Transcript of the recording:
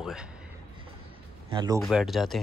यहाँ लोग बैठ जाते हैं।